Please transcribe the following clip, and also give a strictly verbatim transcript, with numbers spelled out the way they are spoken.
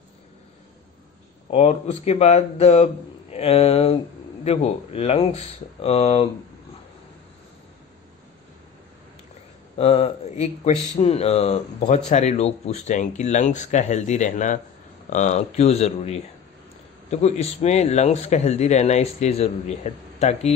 और उसके बाद देखो लंग्स, एक क्वेश्चन बहुत सारे लोग पूछते हैं कि लंग्स का हेल्दी रहना क्यों ज़रूरी है। देखो इसमें लंग्स का हेल्दी रहना इसलिए ज़रूरी है ताकि।